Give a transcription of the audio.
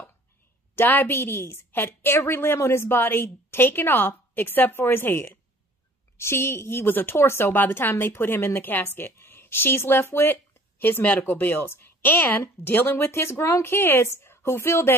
Diabetes, had every limb on his body taken off except for his head. He was a torso by the time they put him in the casket. She's left with his medical bills and dealing with his grown kids who feel that